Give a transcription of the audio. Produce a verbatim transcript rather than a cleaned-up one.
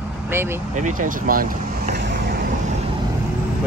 Maybe. Maybe he changed his mind.